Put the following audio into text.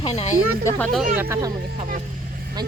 খাই নাই, দেখো তো এবার কাঁঠাল মুড়ি খাবো।